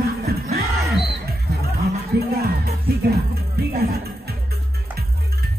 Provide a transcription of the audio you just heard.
Selamat tinggal 3-3-1.